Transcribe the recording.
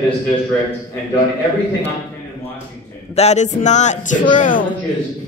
This district and done everything I can in Washington. That is not true.